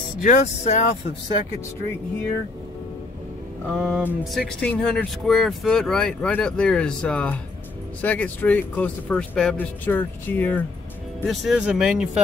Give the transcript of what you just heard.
Just south of 2nd Street here. 1,600 square foot, right up there is 2nd Street, close to First Baptist Church here. This is a manufactured.